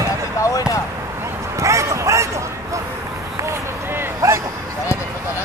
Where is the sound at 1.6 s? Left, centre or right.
Right.